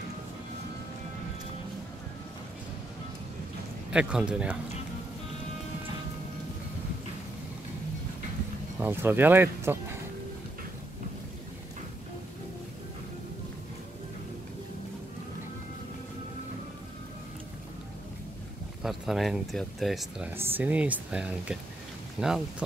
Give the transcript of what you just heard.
E continuiamo. Un altro vialetto. Appartamenti a destra e a sinistra e anche in alto.